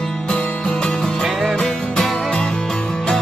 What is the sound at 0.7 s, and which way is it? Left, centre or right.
Music, centre.